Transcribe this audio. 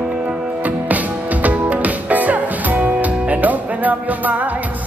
And open up your mind.